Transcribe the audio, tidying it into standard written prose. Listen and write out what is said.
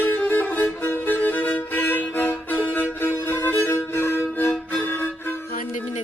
Pandemi.